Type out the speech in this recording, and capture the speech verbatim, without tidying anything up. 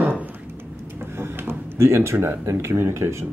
The internet and communication.